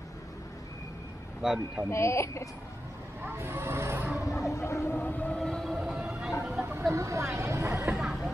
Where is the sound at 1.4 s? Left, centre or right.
Centre.